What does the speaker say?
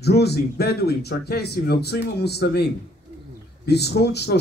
דרוזים, בדואים, צ'רקסים, נוצרים ומוסלמים. בזכות.